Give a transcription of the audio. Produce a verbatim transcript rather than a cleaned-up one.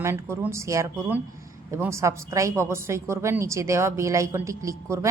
Comment করুন, share করুন এবং সাবস্ক্রাইব অবশ্যই করবেন। নিচে দেওয়া বেল আইকনটি ক্লিক করবেন।